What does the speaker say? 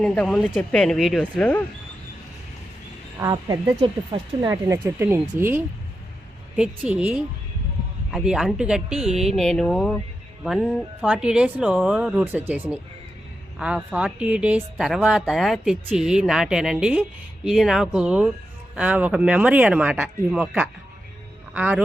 ఇంతకుముందు చెప్పాను వీడియోస్లో. ఆ పెద్ద చెట్టు ఫస్ట్ నాటిన చెట్టు నుంచి తెచ్చి అది అంటుకట్టి నేను 140 డేస్లో రూట్స్ వచ్చేసినాయి. ఆ 40 డేస్ తర్వాత తెచ్చి నాటానండి. ఇది నాకు ఒక మెమరీ అనమాట ఈ మొక్క. ఆ.